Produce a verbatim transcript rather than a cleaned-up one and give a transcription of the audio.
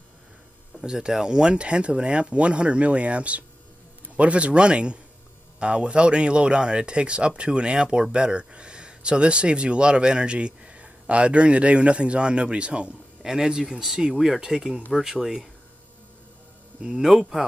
was it uh, one-tenth of an amp, one hundred milliamps. But if it's running uh, without any load on it, it takes up to an amp or better. So this saves you a lot of energy uh, during the day when nothing's on, nobody's home. And as you can see, we are taking virtually no power.